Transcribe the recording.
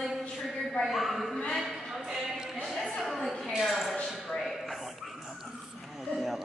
Triggered by your movement. Okay. And she doesn't really care what she breaks. I don't like being on the.